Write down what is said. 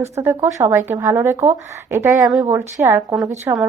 সুস্থ থেকো, সবাইকে ভালো রেখো, এটাই আমি বলছি, আর কোনো কিছু আমার।